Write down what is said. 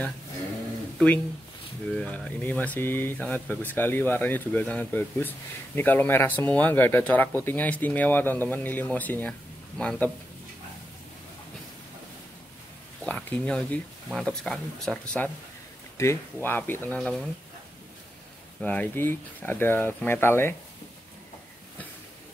Twing. Ya, ini masih sangat bagus sekali, warnanya juga sangat bagus. Ini kalau merah semua nggak ada corak putihnya istimewa teman-teman. Ini limosinya mantep, kakinya ini mantap sekali, besar-besar, gede, wapik tenan teman-teman. Nah, ini ada metalnya.